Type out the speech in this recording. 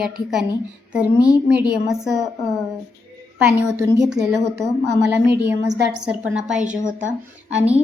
या ठिकाणी. तर मी मीडियमच पाणी ओतून घेतलेलं होतं. मला मीडियमच दाटसरपणा पाहिजे होता आणि.